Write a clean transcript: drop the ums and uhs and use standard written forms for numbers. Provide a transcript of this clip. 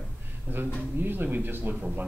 And so usually we just look for one.